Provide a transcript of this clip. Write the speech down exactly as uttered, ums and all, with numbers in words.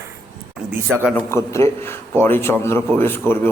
বিশাখা নক্ষত্রে, পরে চন্দ্র প্রবেশ করবে।